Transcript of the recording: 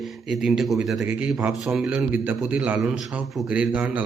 এই তিনটে কবিতা থেকে কি? ভাব সম্মিলন, বিদ্যাপতি, লালন শাহ ফকিরের গান।